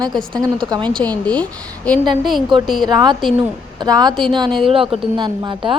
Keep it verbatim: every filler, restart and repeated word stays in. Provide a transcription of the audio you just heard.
ఖచ్చితంగా నాతో కమెంట్ చేయండి. ఏంటంటే ఇంకోటి రా తిను, రా తిను అనేది కూడా ఒకటి ఉందన్నమాట.